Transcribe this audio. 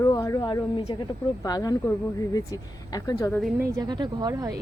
আরও আরও আরও আমি এই জায়গাটা পুরো বাগান করবো ভেবেছি। এখন যতদিন না এই জায়গাটা ঘর হয়।